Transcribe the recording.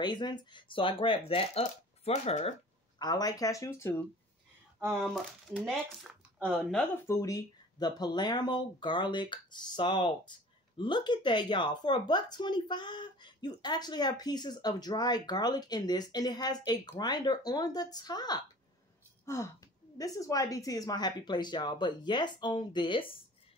Raisins. So I grabbed that up for her. I like cashews too. Next, another foodie, the Palermo garlic salt. Look at that, y'all. For $1.25, you actually have pieces of dried garlic in this, and it has a grinder on the top. Oh, this is why DT is my happy place, y'all. But yes on this.